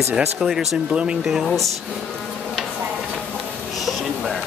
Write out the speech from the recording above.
Is it escalators in Bloomingdale's? Schindler.